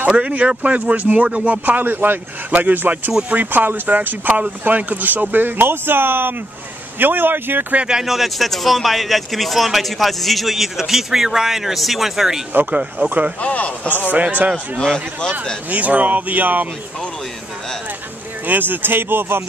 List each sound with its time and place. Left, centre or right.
0.1 s a man's voice: right
7.9 s speech: centre
13.0 s a man's voice: right
13.4 s a man's voice: left
14.1 s a man's voice: right
14.8 s a man's voice: centre
15.7 s a man's voice: right
18.4 s speech: right